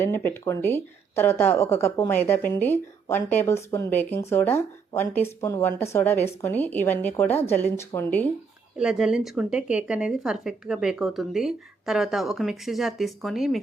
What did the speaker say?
పెట్టుకోండి. తర్వాత ఒక కప్పు మైదా పిండి, 1 table spoon baking soda, 1 tea spoon వంట సోడా వేసుకొని ఇవన్నీ కూడా జల్లించుకోండి. ఇలా జల్లించుకుంటే కేక్ అనేది పర్ఫెక్ట్గా బేక్ అవుతుంది. తర్వాత ఒక మిక్సీ జార్ తీసుకొని.